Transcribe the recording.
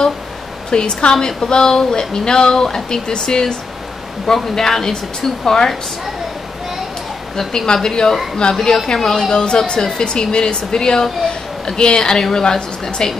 Please comment below. Let me know. I think this is broken down into two parts. I think my video camera only goes up to 15 minutes of video. Again, I didn't realize it was going to take me.